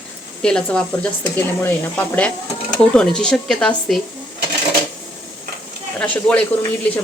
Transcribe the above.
तेलाचा वापर जास्त केल्यामुळे ना पापड्या खोट होण्याची शक्यता असते. तर असे गोळे करून इडलीच्या.